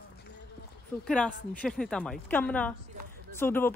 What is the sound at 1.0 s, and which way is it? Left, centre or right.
Speech, centre.